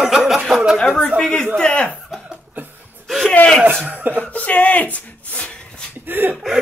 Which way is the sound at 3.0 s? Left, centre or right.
Centre.